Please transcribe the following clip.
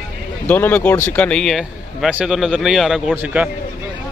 दोनों में कोड सिक्का नहीं है, वैसे तो नज़र नहीं आ रहा कोड सिक्का।